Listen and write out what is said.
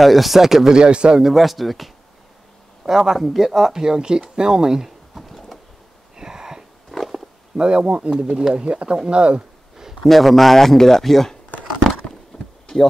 The second video showing the rest of the... Well, if I can get up here and keep filming. Maybe I won't end the video here. I don't know. Never mind, I can get up here. You'll